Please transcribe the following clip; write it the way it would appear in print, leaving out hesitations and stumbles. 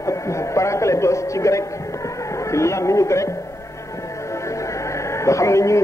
Paraclétos ci grec, ci làmmiñu grec, nga xam ne ñu.